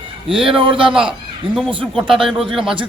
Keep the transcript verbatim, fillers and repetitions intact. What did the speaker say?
ఏ రోజన్నా హిందూ ముస్లిం కొట్టాటైన రోజు మంచి.